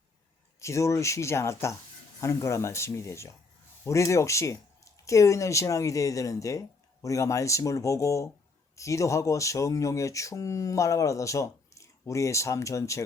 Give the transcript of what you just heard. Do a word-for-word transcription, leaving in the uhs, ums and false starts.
기도를 쉬지 않았다 하는 그런 말씀이 되죠. 우리도 역시 깨어있는 신앙이 되어야 되는데 우리가 말씀을 보고 기도하고 성령의 충만함을 얻어서 우리의 삶 전체가.